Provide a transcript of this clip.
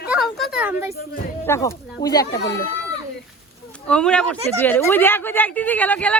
দেখো, ওই যে একটা বললো, ও মুড়া পড়ছে দুই। ওই দেখ, ওই দেখ, দিদি গেল গেল।